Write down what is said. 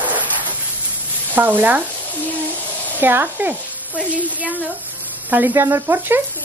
Paula, Dime. ¿Qué haces? Pues limpiando. ¿Estás limpiando el porche?